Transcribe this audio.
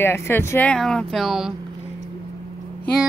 Yeah, so today I'm gonna film him.